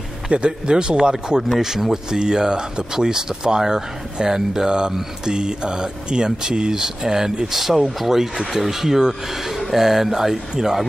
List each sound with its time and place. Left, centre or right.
0.3 s a man's voice: right
0.7 s speech: right
1.6 s speech: centre